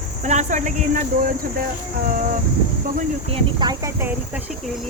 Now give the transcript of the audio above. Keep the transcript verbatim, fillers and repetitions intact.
मला असं वाटलं की यांना दोन शब्द अं, बघून घेऊ की यांनी काय काय तयारी कशी केलेली.